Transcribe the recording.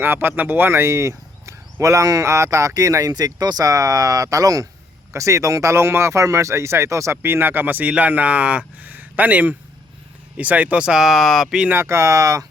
4 na buwan ay walang atake na insekto sa talong. Kasi itong talong, mga farmers, ay isa ito sa pinakamasila na tanim. Isa ito sa pinaka